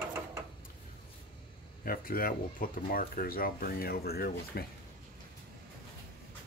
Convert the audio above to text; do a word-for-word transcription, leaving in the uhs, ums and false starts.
After that, we'll put the markers. I'll bring you over here with me.